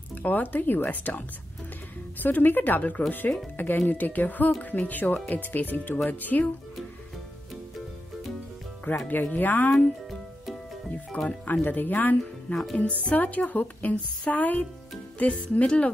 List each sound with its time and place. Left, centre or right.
0.1 s speech: left
9.0 s speech: left
11.1 s speech: left
15.1 s music: left